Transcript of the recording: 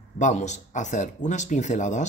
Vamos a hacer unas pinceladas.